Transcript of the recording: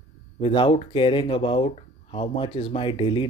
Without caring about how much is my daily